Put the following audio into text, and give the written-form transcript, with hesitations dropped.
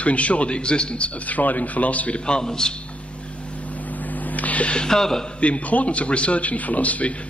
To ensure the existence of thriving philosophy departments. However, the importance of research in philosophy